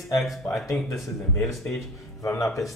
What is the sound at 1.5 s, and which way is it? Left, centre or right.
Speech, centre.